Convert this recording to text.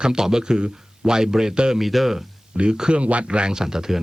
คำตอบก็คือ vibrator meter หรือเครื่องวัดแรงสั่นสะเทือน